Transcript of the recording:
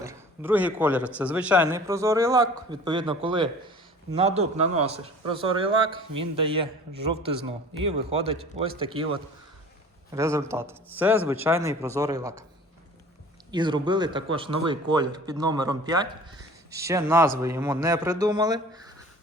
Другий колір — це звичайний прозорий лак. Відповідно, коли на дуб наносиш прозорий лак, він дає жовтизну і виходить ось такий от результат. Це звичайний прозорий лак. І зробили також новий колір під номером 5. Ще назви йому не придумали.